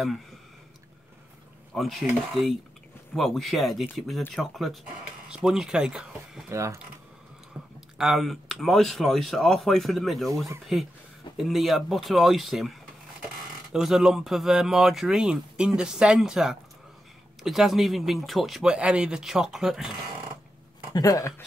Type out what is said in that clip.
On Tuesday. Well, we shared it. It was a chocolate sponge cake. Yeah. And my slice, halfway through the middle, was a pit in the butter icing. There was a lump of margarine in the centre. It hasn't even been touched by any of the chocolate.